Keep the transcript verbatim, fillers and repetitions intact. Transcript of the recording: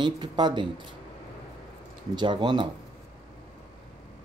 Sempre para dentro, em diagonal.